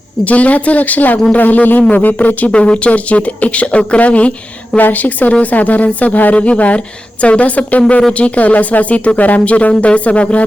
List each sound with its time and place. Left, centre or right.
0.3 s speech: left